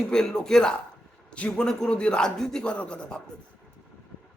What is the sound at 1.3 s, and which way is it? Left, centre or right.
Speech, left.